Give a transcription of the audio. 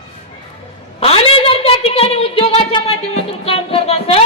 आम्ही जर त्या ठिकाणी उद्योगाच्या माध्यमातून काम करत असेल.